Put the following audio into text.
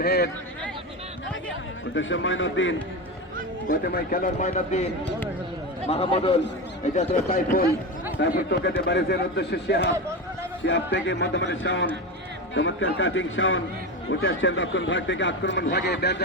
Head উদ্দেশ্য ময়নুদ্দিন, গতিময় খেলোয়াড় ময়নুদ্দিন, মাহমুদুল, এযাত্রা সাইফুল, সাইফুল টোকাতে বাড়িয়েছেন উদ্দেশ্য শিহাব, শিহাব থেকে মধ্যমানের শাওন, চমৎকার কাটিং শাওন, উঠে আসছেন রক্ষণ ভাগ থেকে আক্রমণ ভাগে।